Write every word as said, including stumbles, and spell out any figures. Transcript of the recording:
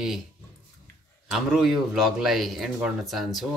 हाम्रो यो भ्लगलाई एन्ड गर्न चाहन्छौँ।